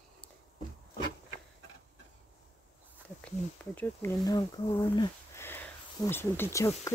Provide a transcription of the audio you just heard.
Так, не упадет мне на голову. Ой, смотрите,